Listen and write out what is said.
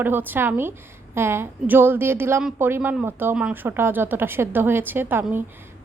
হচ্ছে আমি জল দিয়ে দিলাম পরিমাণ মতো, মাংসটা যতটা সেদ্ধ হয়েছে তা আমি।